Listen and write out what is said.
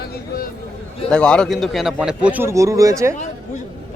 দেখো আরও কিন্তু কেনা মানে প্রচুর গরু রয়েছে।